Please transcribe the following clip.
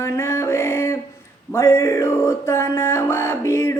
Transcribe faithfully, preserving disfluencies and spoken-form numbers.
ಮನವೇ ಮಳ್ಳುತನವ ಬಿಡು.